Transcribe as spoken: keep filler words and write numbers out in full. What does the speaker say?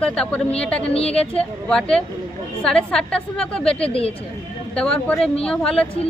তারপরে মেয়েটাকে নিয়ে গেছে ওয়ার্ডে, সাড়ে সাতটার সময় ওকে বেটে দিয়েছে। দেওয়ার পরে মেয়েও ভালো ছিল।